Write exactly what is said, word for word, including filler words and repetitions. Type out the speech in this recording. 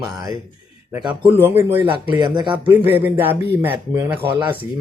หมาย นะครับคุณหลวงเป็นมวยหลักเหลี่ยมนะครับ พื้นเพเป็นดาร์บี้แมตช์เมืองนครราชสี